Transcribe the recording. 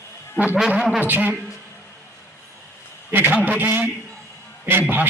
উদ্বোধন করছি। এখান থেকেই এই ভাষা।